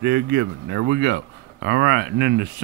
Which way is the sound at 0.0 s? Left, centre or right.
Right.